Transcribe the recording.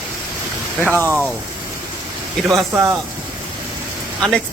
Wow, it was a unexpected.